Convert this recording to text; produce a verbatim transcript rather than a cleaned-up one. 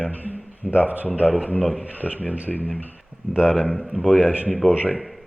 Dawcą darów mnogich, też między innymi darem bojaźni Bożej.